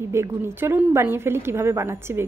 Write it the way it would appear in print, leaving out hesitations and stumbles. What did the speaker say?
বেগুনি। চলুন বানিয়ে ফেলি, কিভাবে বানাচ্ছি।